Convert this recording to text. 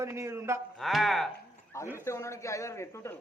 నీడుండా. అదృష్టం ఉన్నోనికి ఐదారు ఎట్లుంటారు?